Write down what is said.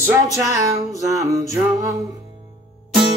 Sometimes I'm drunk.